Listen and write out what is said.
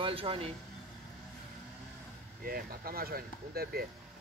El Johnny. Bien, baja más, Johnny. Punta de pie.